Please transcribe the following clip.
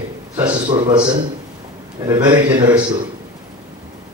Successful person and a very generous too.